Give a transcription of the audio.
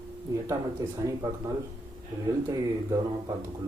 எட்டாம் இடத்தை சனி பார்க்கனால் ஹெல்த்தை கவனமாக பார்த்துக்கொள்ளும்.